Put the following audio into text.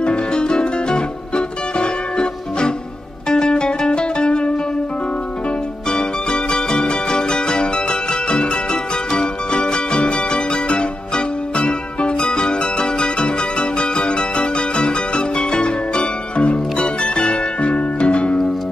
(no speech)